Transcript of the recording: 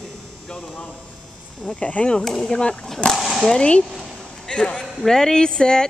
Go to Lonnie's. Okay, hang on. Let me get my... Ready? Ready, set.